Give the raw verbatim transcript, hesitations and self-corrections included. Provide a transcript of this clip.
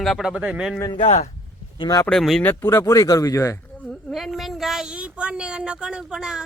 આપણા બધા main main ગા, એમાં આપણે મહેનત પૂરેપૂરી કરવી જોઈએ. મેન મેન ગાય ઈ પણ ને નકણ પણ.